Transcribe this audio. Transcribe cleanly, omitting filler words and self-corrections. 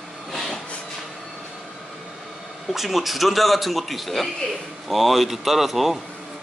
혹시 뭐 주전자 같은 것도 있어요? 아, 얘도 따라서.